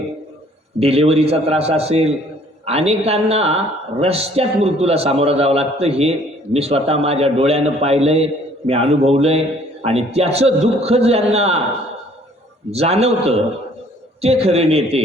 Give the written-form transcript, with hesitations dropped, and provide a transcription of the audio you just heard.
डिलिव्हरीचा त्रास असेल, अनेकांना रस्त्यात मृत्यूला सामोरं जावं लागतं. हे मी स्वतः माझ्या डोळ्यानं पाहिलंय, मी अनुभवलंय आणि त्याचं दुःख ज्यांना जाणवतं ते खरे नेते.